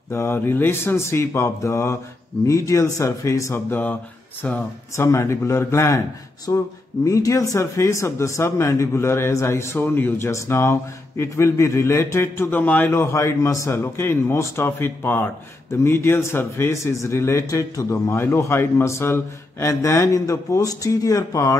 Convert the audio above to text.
The relationship of the medial surface of the submandibular gland. So medial surface of the submandibular, as I shown you just now, it will be related to the mylohyoid muscle. Okay, in most of its part, the medial surface is related to the mylohyoid muscle, and then in the posterior part,